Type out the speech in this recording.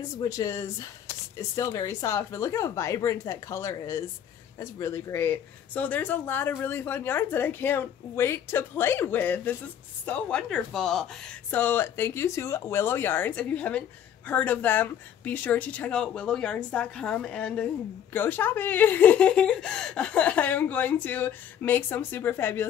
Which is still very soft, but look how vibrant that color is. That's really great. So there's a lot of really fun yarns that I can't wait to play with. This is so wonderful. So thank you to Willow Yarns. If you haven't heard of them, be sure to check out willowyarns.com and go shopping. I am going to make some super fabulous